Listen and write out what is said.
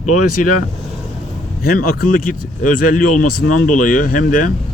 Dolayısıyla hem akıllı kit özelliği olmasından dolayı hem de